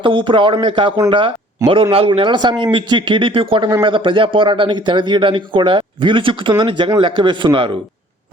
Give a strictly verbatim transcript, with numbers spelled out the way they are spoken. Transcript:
ఊపు రావడమే కాకుండా మరో నాలుగు నెలల సమయం ఇచ్చి టీడీపీ కూటమి మీద ప్రజా పోరాటానికి తెరతీయడానికి కూడా వీలు చిక్కుతుందని జగన్ లెక్క వేస్తున్నారు.